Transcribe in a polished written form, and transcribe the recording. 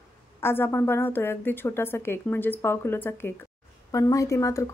आज आपण बनवतोय अगदी छोटासा केक, म्हणजेच पाव किलोचा केक, पण माहिती मात्र.